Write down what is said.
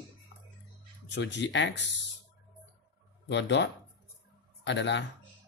So GX dua dot adalah